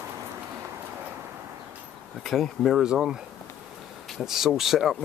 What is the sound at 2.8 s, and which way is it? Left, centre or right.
Speech, centre.